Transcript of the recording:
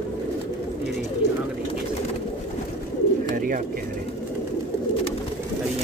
ये देखिए आँख देखिए इसकी, हरी आँखें, हरे हरी।